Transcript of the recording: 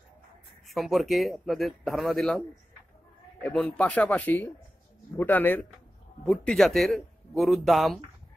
সম্পর্কে আপনাদের ধারণা দিলাম এবং পাশাপাশি ভুটানের ভুট্টি জাতের গরুর দাম।